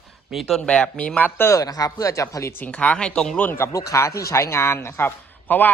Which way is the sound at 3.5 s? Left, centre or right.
Left.